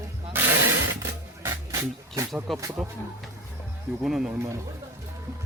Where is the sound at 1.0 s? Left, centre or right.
Right.